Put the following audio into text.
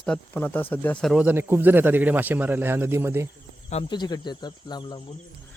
असतात, पण आता सध्या सर्वजण, खूप जण येतात इकडे मासे मारायला ह्या नदीमध्ये. आमच्याच इकडचे येतात लांब लांबून.